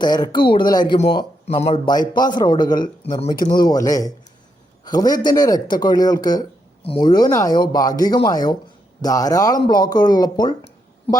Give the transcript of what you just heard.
തിരക്ക് കൂടുതലായിരിക്കുമ്പോൾ നമ്മൾ ബൈപ്പാസ് റോഡുകൾ നിർമ്മിക്കുന്നത് പോലെ ഹൃദയത്തിൻ്റെ രക്തക്കുഴലുകൾക്ക് മുഴുവനായോ ഭാഗികമായോ ധാരാളം ബ്ലോക്കുകളുള്ളപ്പോൾ.